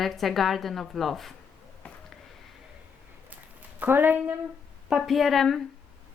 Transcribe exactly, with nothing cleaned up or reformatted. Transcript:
Kolekcja Garden of Love. Kolejnym papierem.